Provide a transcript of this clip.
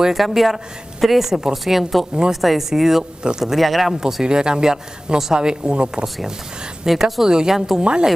Puede cambiar, 13% no está decidido, pero tendría gran posibilidad de cambiar, no sabe 1%. En el caso de Ollanta Humala,